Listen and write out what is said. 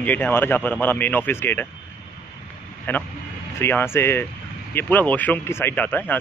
Gate है हमारा, जहाँ पर हमारा main office gate है, है ना। फिर यहाँ से ये पूरा वॉशरूम की साइड जाता है, यहाँ।